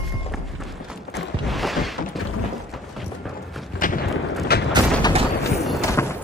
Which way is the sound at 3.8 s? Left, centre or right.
Left.